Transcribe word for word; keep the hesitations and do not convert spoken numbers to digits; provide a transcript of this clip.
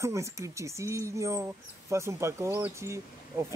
Um scriptzinho, faz um pacote.